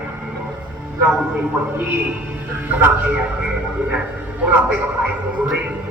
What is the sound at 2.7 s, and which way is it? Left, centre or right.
Speech, right.